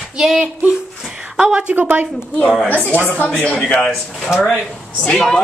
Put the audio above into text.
Yeah. I'll watch it go by from here. All right. Unless it just comes Wonderful being with you guys. All right. See ya.